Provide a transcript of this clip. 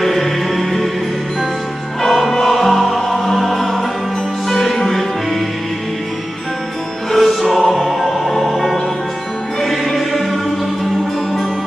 Come on, sing with me the songs we knew.